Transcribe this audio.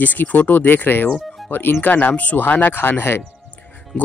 जिसकी फोटो देख रहे हो और इनका नाम सुहाना खान है।